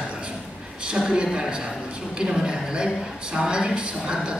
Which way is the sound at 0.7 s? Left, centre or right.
Right.